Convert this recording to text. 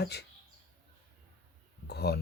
ঘন।